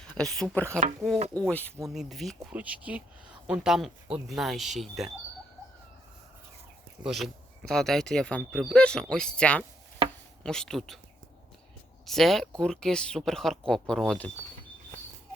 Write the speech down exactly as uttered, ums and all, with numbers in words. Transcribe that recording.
Супер Харко, ось вони дві курочки. Он там одна ще йде. Боже, дайте я вам приближу. Ось ця. Ось тут. Це курки з Супер Харко породи.